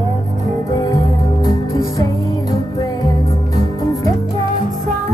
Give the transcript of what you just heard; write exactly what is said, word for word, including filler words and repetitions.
Left her there to say her prayers and stepped outside.